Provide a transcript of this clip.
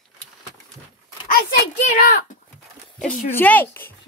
I said get up! It's Jake.